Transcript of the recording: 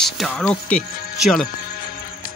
Star. ওকে চলো।